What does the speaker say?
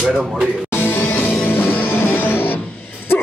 Ver o morir.